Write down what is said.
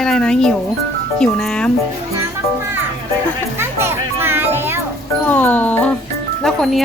อะไรนะหิว หิวน้ำ น้ำมากๆ ตั้งแต่มาแล้ว อ๋อ แล้วคนนี้